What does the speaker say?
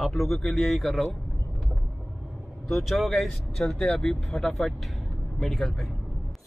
आप लोगों के लिए ही कर रहा हूँ। तो चलो गाइस, चलते हैं अभी फटाफट मेडिकल पे।